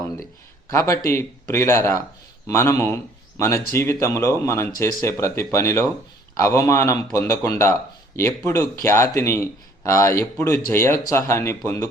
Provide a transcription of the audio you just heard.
ఉంది. కాబట్టి ప్రియులారా, మనము మన జీవితంలో మనం చేసే ప్రతి పనిలో అవమానం పొందకుండా ఎప్పుడు ఖ్యాతిని, ఎప్పుడు జయోత్సాహాన్ని.